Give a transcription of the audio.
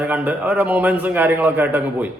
കണ്ട് അവരുടെ മൊമെന്റ്സും കാര്യങ്ങളൊക്കെ ആയിട്ട് അങ്ങ് പോയി.